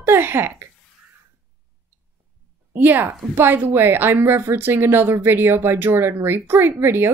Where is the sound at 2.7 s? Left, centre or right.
Right.